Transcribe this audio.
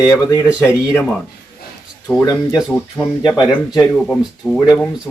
ദേവതയുടെ ശരീരമാണ്. സ്ഥൂലം ച സൂക്ഷ്മം ച പരം ച രൂപം. സ്ഥൂലവും.